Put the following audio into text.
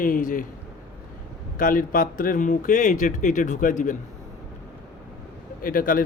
এই যে কালির পাত্রের মুখে এইটা ঢুকাই দিবেন। এটা কালির।